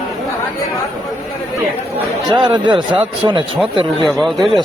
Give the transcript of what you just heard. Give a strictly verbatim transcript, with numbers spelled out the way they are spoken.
ચાર હજાર સાતસો ને છોતેર રૂપિયા ભાવ થયો છે.